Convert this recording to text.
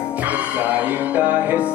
Hetsa yuta.